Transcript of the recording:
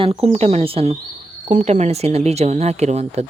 ನಾನು ಕುಮಟೆ ಮೆಣಸಿನ ಬೀಜವನ್ನು ಹಾಕಿರುವಂಥದ್ದು.